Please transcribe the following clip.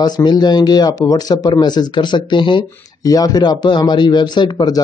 पास मिल जाएंगे। आप व्हाट्सएप पर मैसेज कर सकते हैं या फिर आप हमारी वेबसाइट पर।